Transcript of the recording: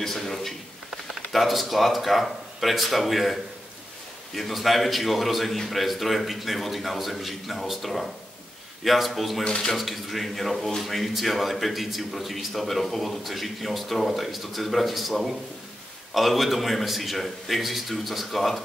Desaťročí. Táto skládka predstavuje jedno z najväčších ohrození pre zdroje pitnej vody na území Žitného ostrova. Ja spolu s mojím občianskym združením Nie ropovodu sme iniciovali petíciu proti výstavbe ropovodu cez Žitný ostrov a takisto cez Bratislavu, ale uvedomujeme si, že existujúca skládka